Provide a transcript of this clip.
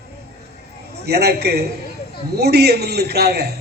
எனக்கு மூடிய மில்லுக்காக.